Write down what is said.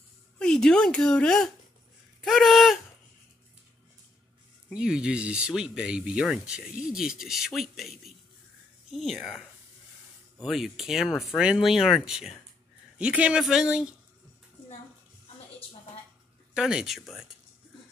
What are you doing, Coda? Coda! You just a sweet baby, aren't you? You just a sweet baby. Yeah. Oh, you're camera friendly, aren't you? You camera friendly? No, I'm gonna itch my butt. Don't itch your butt.